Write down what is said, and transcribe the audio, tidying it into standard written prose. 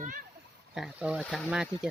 ค่ะก็สามารถที่จะ